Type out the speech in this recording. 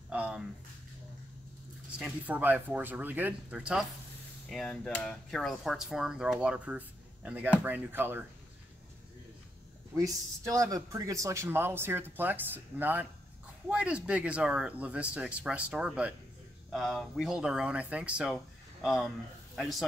Stampede 4x4s are really good. They're tough, and carry all the parts for them. They're all waterproof, and they got a brand new color. We still have a pretty good selection of models here at the Plex. Not quite as big as our LaVista Express store, but we hold our own, I think. So I just thought